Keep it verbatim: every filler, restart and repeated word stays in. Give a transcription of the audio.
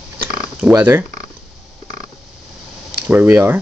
Weather, where we are.